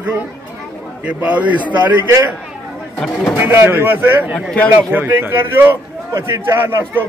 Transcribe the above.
છું કે 22 તારીખે ચૂંટણીના દિવસે પહેલા વોટિંગ કરજો, પછી ચા નાસ્તો.